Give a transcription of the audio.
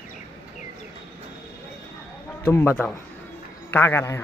तुम बताओ क्या कर रहे हैं?